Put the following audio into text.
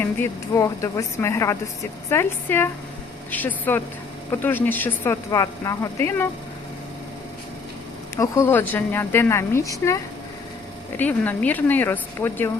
Від 2 до 8 градусів Цельсія, 600, потужність 600 Вт на годину, охолодження динамічне, рівномірний розподіл.